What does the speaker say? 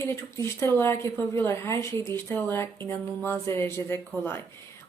Çok dijital olarak yapabiliyorlar. Her şey dijital olarak inanılmaz derecede kolay.